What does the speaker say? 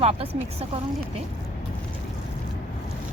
वापस मिक्स करून घेते.